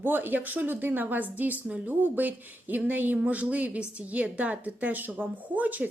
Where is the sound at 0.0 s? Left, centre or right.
Right.